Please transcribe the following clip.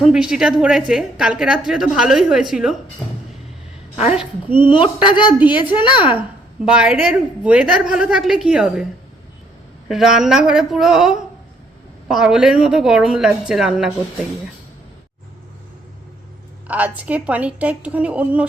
এখন বৃষ্টিটা ধরেছে, কালকে রাত্রে তো ভালোই হয়েছিল। আর গুমোটটা যা দিয়েছে না, বাইরের ওয়েদার ভালো থাকলে কি হবে, রান্নাঘরে পুরো পাগলের মতো গরম লাগছে রান্না করতে গিয়ে। আজকে পনিরটা একটুখানি অন্য